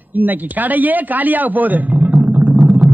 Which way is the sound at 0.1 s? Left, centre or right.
Right.